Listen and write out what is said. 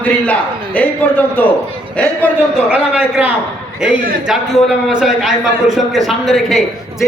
আলহামদুলিল্লাহ এই পর্যন্ত ওলামা ইকরাম এই জাতীয় ওলামা মাশায়েখ আইম্মা পরিষদকে সামনে রেখে যে